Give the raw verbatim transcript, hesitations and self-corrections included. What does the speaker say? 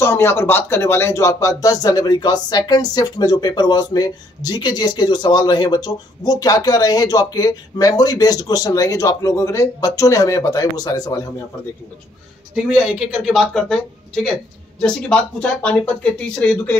तो हम यहाँ पर बात करने वाले हैं जो आपका दस जनवरी का सेकंड शिफ्ट में जो पेपर हुआ उसमें जीके जीएस के जो सवाल रहे हैं बच्चों, वो क्या क्या रहे हैं, जो आपके memory based question रहेंगे, जो आप लोगों ने बच्चों ने हमें बताए, वो सारे सवाल हम यहाँ पर देखेंगे बच्चों। ठीक है भैया, एक एक करके बात करते हैं। ठीक है, जैसे कि बात पूछा है पानीपत के तीसरे युद्ध के लिए।